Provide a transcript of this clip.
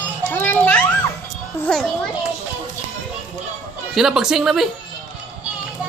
Sina pag-sing na, be?